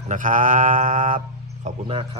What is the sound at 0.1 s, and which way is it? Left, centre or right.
Speech, right.